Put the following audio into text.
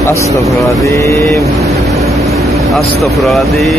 Astagfirullahaladzim. Astagfirullahaladzim.